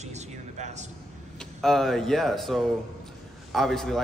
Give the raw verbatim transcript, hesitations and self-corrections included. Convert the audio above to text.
You've seen in the past? Uh, yeah, so obviously, like.